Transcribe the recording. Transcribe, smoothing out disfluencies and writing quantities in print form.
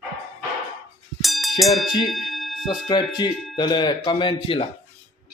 ཤེར་ཅིག་སབ་སི་ཀ་རའིབ་ཅིག་དེ་ལས་ཀོ་མེནཊ་ཅིག་ལགས།